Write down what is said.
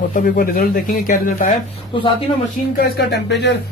और तब एक बार रिजल्ट देखेंगे क्या रिजल्ट आया। तो साथ ही में मशीन का इसका टेम्परेचर।